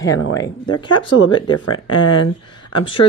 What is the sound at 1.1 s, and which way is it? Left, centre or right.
Speech, left.